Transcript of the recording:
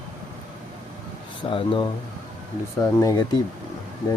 Sa ano, sa negative. Then